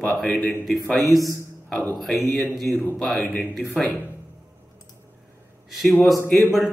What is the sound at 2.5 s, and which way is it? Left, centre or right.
A man's voice, centre.